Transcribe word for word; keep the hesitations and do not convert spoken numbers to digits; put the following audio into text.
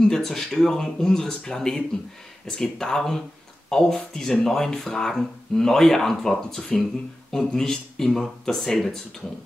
Der Zerstörung unseres Planeten. Es geht darum, auf diese neuen Fragen neue Antworten zu finden und nicht immer dasselbe zu tun.